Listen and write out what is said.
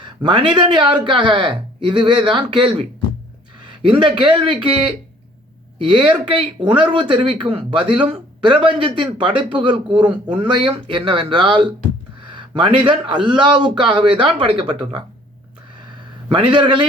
மனிதன் யாருக்காக? இதுவே தான் கேள்வி. இந்த கேள்விக்கு இயற்கை உணர்வு தெரிவிக்கும் பதிலும் பிரபஞ்சத்தின் படைப்புகள் கூறும் உண்மையும் என்னவென்றால், மனிதன் அல்லாவுக்காகவே தான் படைக்கப்பட்டிருக்கிறான். மனிதர்களில்